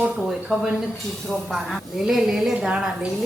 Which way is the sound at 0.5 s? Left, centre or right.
Centre.